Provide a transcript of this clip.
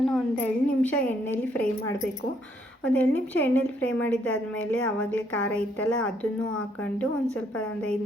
ಒಂದು 2 ನಿಮಿಷ ಎಣ್ಣೆಯಲ್ಲಿ ಫ್ರೈ ಮಾಡಬೇಕು. ಒಂದು 2 ನಿಮಿಷ ಎಣ್ಣೆಲಿ ಫ್ರೈ ಮಾಡಿದ್ದಾದಮೇಲೆ ಆವಾಗಲೇ ಖಾರ ಇತ್ತಲ್ಲ, ಅದನ್ನು ಹಾಕ್ಕೊಂಡು ಒಂದು ಸ್ವಲ್ಪ ಒಂದು 5.